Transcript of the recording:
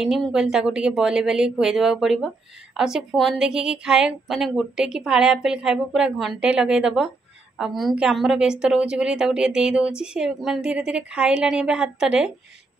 ମୁଁ କହିଲି ତାକୁ ଟିକେ ବଲେଇ ବାଲେଇ ଖୁଆଇ ଦେବାକୁ ପଡ଼ିବ। ଆଉ ସେ ଫୋନ୍ ଦେଖିକି ଖାଏ, ମାନେ ଗୋଟେ କି ଫାଳେ ଆପେଲ୍ ଖାଇବ, ପୁରା ଘଣ୍ଟେ ଲଗେଇଦେବ। ଆଉ ମୁଁ କାମରେ ବ୍ୟସ୍ତ ରହୁଛି ବୋଲି ତାକୁ ଟିକେ ଦେଇ ଦେଉଛି। ସେ ମାନେ ଧୀରେ ଧୀରେ ଖାଇଲାଣି ଏବେ ହାତରେ।